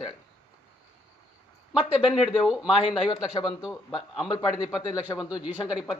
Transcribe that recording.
ಹೇಳಿ. ಮತ್ತೆ ಬೆನ್ನು ಹಿಡಿದೆವು. ಮಾಹಿಂದ 50 ಲಕ್ಷ ಬಂತು, ಅಂಬಲ್ಪಾಡಿಂದ 25 ಲಕ್ಷ ಬಂತು, ಜೀಶಂಕರ್ 20.